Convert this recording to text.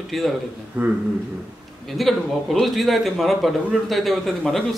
Tea తాగలేదు నేను. ఎందుకంటే ఒకరోజు టీ తాగితే మన డబ్బులు తాగితే అవుతుంది, మనకు.